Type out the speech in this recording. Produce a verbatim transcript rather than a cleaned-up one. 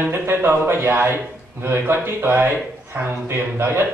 Đức Thế Tôn có dạy người có trí tuệ hằng tìm lợi ích.